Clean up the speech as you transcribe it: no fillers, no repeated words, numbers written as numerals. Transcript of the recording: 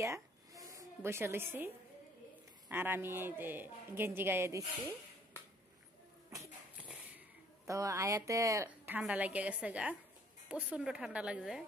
বসে লইছি, আর আমি এই যে গেঞ্জি গায়ে দিছি। তো আয়াতে ঠান্ডা লাগিয়ে গেছে গা, প্রচন্ড ঠান্ডা লাগছে।